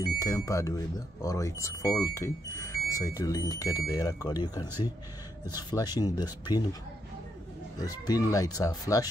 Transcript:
Tampered with or it's faulty, so it will indicate the error code. You can see it's flashing the spin lights are flashing.